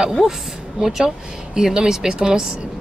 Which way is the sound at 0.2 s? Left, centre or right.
Centre.